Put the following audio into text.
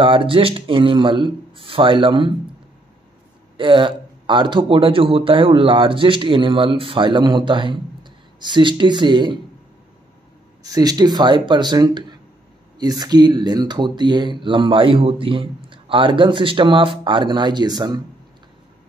Largest animal phylum arthropoda जो होता है वो largest animal phylum होता है। 60 से 65% इसकी लेंथ होती है, लंबाई होती है। Organ system of organisation.